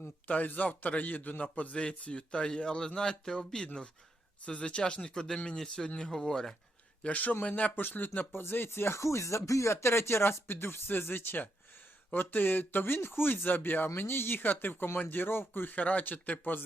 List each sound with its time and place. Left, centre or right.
0.3 s a man's voice: left; by 6.5 s centre
7.0 s speech: left
7.8 s speech: left
8.4 s speech: left
15.7 s speech: left
16.4 s speech: left